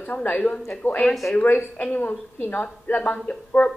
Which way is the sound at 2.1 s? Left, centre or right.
Left.